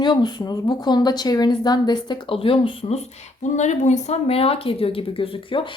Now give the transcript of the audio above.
Musunuz? Bu konuda çevrenizden destek alıyor musunuz? Bunları bu insan merak ediyor gibi gözüküyor.